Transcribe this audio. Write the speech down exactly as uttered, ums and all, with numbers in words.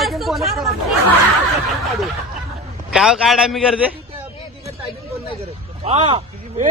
काय काय टायमिंग करते?